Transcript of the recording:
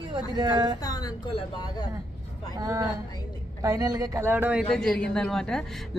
వదిన ఫైనల్ గా కలవడం అయితే జరిగిందనమాట.